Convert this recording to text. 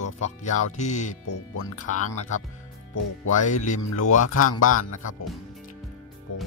ถั่วฝักยาวที่ปลูกบนค้างนะครับ ปลูกไว้ริมรั้วข้างบ้านนะครับผม ปลูก